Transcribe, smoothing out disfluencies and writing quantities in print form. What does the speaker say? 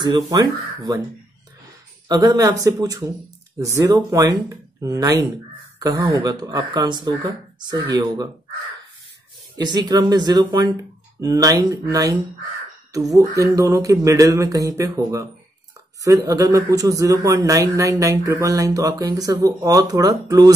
0.1। अगर मैं आपसे पूछूं 0.9 कहाँ होगा, तो आपका आंसर होगा सर ये होगा। इसी क्रम में 0.99 तो वो इन दोनों के मिडिल में कहीं पे होगा। फिर अगर मैं पूछूं 0.999999 तो आप कहेंगे सर वो और थोड़ा क्लोज।